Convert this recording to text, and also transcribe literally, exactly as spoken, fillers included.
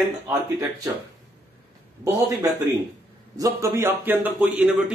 Architecture बहुत ही बेहतरीन। जब कभी आपके अंदर कोई इनोवेटिव।